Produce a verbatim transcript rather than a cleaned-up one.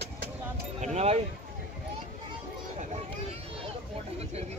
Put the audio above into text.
हटना भाई।